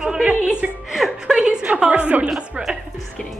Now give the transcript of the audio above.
Please, please follow me. We're so desperate. Just kidding.